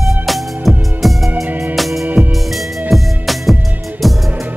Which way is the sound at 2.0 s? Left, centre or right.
Right.